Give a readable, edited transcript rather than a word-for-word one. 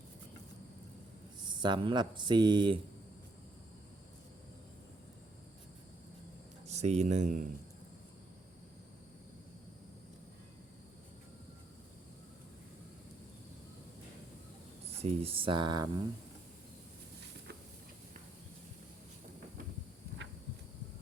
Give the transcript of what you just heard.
สำหรับ 4 41 43